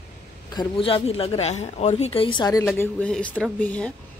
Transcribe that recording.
खरबूजा भी लग रहा है और भी कई सारे लगे हुए हैं, इस तरफ भी है।